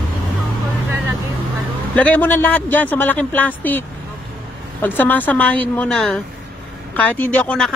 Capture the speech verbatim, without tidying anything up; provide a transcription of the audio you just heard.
Lagay mo na lahat dyan sa malaking plastic. Pagsamasamahin mo na. Kahit hindi ako naka